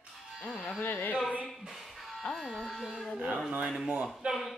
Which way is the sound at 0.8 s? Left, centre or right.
Left.